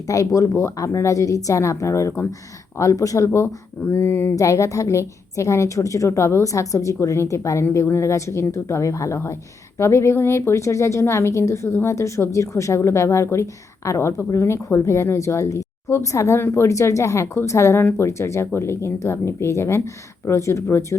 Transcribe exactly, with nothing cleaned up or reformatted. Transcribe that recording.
তাই বলবো, আপনারা যদি চান, আপনারা এরকম অল্প স্বল্প জায়গা থাকলে সেখানে ছোটো ছোটো টবেও শাকসবজি করে নিতে পারেন। বেগুনের গাছও কিন্তু টবে ভালো হয়। টবে বেগুনের পরিচর্যার জন্য আমি কিন্তু শুধুমাত্র সবজির খোসাগুলো ব্যবহার করি আর অল্প পরিমাণে খোল ভেজানো জল দিই। খুব সাধারণ পরিচর্যা, হ্যাঁ, খুব সাধারণ পরিচর্যা করলে কিন্তু আপনি পেয়ে যাবেন প্রচুর প্রচুর।